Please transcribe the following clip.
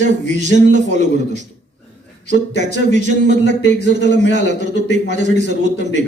विजनला follow करत असतो. So त्याच्या विजन मधला टेक जर त्याला मिळाला तर तो टेक माझ्यासाठी सर्वोत्तम टेक.